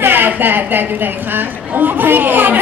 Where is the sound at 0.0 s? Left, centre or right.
Right.